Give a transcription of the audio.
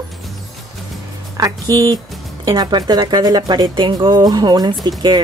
Aquí en la parte de acá de la pared tengo un sticker.